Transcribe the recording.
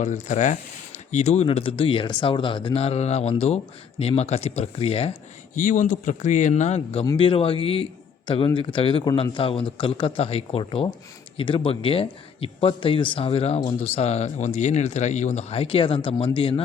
ಬರೆದಿರ್ತಾರೆ. ಇದು ನಡೆದದ್ದು 2016ರ ಒಂದು ನೇಮಕಾತಿ ಪ್ರಕ್ರಿಯೆ. ಈ ಒಂದು ಪ್ರಕ್ರಿಯೆಯನ್ನು ಗಂಭೀರವಾಗಿ ತೆಗೆದುಕೊಂಡಂಥ ಒಂದು ಕಲ್ಕತ್ತಾ ಹೈಕೋರ್ಟು ಇದ್ರ ಬಗ್ಗೆ 25,000 ಒಂದು ಏನು ಹೇಳ್ತಾರೆ, ಈ ಒಂದು ಆಯ್ಕೆಯಾದಂಥ ಮಂದಿಯನ್ನು.